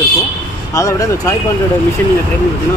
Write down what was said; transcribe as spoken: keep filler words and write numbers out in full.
இருக்கும். அதை விட இந்த சாய் பாண்டோட மிஷின் நீங்கள் ட்ரை பண்ணி பார்த்தீங்கன்னா.